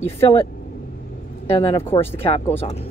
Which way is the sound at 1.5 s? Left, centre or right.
Centre.